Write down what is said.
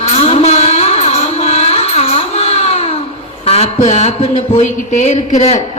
ஆமா ஆமா ஆமா. ஆப்பு ஆப்புன்னு போய்கிட்டே இருக்கிற.